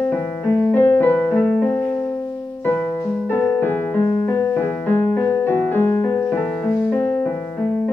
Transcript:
(no speech)